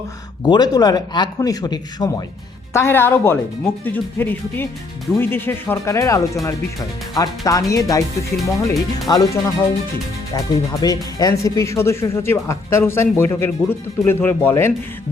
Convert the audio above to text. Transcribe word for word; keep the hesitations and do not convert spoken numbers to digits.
গড়ে তোলার এখনই সঠিক সময়। তাহের আরও বলেন, মুক্তিযুদ্ধের ইস্যুটি দুই দেশের সরকারের আলোচনার বিষয়, আর তা নিয়ে দায়িত্বশীল মহলেই আলোচনা হওয়া উচিত। একইভাবে এনসিপির সদস্য সচিব আখতার হোসেন বৈঠকের গুরুত্ব তুলে ধরে বলেন।